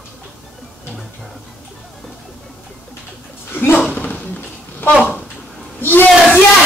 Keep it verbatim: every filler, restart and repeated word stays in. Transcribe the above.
Oh my god. No! Oh! Yes! Yes!